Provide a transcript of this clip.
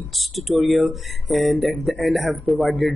Each tutorial, and at the end I have provided